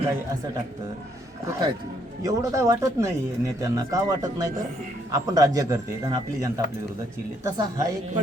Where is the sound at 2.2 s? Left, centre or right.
Centre.